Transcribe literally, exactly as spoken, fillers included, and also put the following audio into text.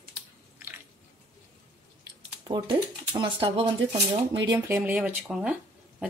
போட்டு நம்ம ஸ்டவ்வை வந்து கொஞ்சம் மீடியம் ஃப்ளேம்லேயே வச்சுக்கோங்க.